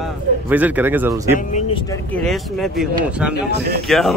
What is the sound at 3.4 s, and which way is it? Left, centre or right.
Speech, right.